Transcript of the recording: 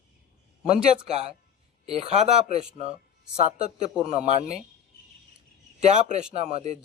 म्हणजेच काय, एखादा प्रश्न सातत्यपूर्ण मांडणे, त्या प्रश्नामध्ये.